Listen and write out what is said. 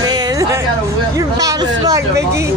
Man. You're bad as fuck, Mickey.